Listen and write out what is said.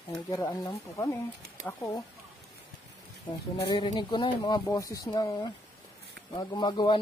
Nakikiraan lang po kami. Ako. So naririnig ko na yung mga boses ng mga gumagawa.